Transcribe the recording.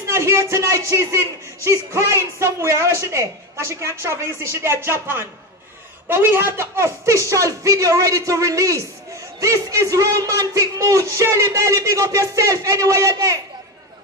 Not here tonight. She's crying somewhere. Where is she there? Because she can't travel. You see, she's there in Japan. But we have the official video ready to release. This is Romantic Mood. Shelly Belly, big up yourself anywhere you're there.